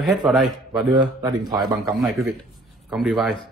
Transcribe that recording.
Hết vào đây và đưa ra điện thoại bằng cổng này quý vị, cổng device.